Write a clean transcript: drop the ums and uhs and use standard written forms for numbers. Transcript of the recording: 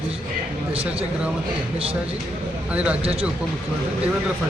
देशाचे गृहमंत्री अमित शहाजी आणि राज्याचे उपमुख्यमंत्री देवेंद्र फडणवीस.